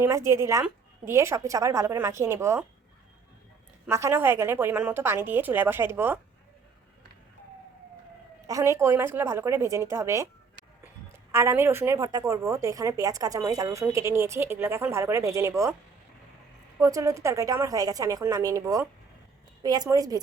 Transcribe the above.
মাছ দিয়ে দিলাম, দিয়ে সব কিছু আবার ভালো করে মাখিয়ে নেব। মাখানো হয়ে গেলে পরিমাণ মতো পানি দিয়ে চুলায় বসাই দিব। এখন এই কই মাছগুলো ভালো করে ভেজে নিতে হবে। আর আমি রসুনের ভর্তা করব, তো এখানে পেঁয়াজ, কাঁচামরিচ আর রসুন কেটে নিয়েছি, এগুলোকে এখন ভালো করে ভেজে নেব। কচুরলতির তরকারিটা আমার হয়ে গেছে, আমি এখন নামিয়ে নেব। পেঁয়াজ মরিচ ভেজে।